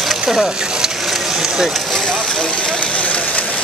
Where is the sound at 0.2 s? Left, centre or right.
Centre.